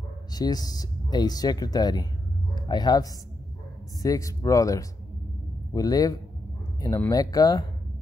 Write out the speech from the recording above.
She's a secretary. I have six brothers. We live in Ameca.